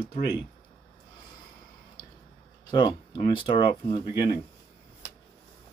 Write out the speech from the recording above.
3. So, let me start out from the beginning.